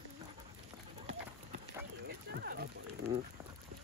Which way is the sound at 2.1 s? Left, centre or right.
Right.